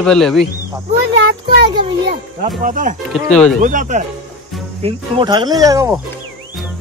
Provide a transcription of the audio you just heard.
पहले अभी वो रात को आएगा भैया। रात को आता है? कितने बजे? हो जाता है। फिर तुम उठा के ले जाएगा वो।